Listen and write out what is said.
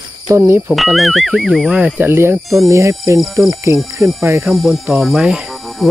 ต้นนี้ผมกำลังจะคิดอยู่ว่าจะเลี้ยงต้นนี้ให้เป็นต้นกิ่งขึ้นไปข้างบนต่อไหม